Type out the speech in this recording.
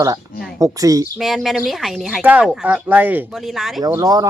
ละ ใช่ 64 แม่นแม่นนี้ให้นี่ให้ เก้าอะไร บริลาเด้ เดี๋ยวรอเนาะ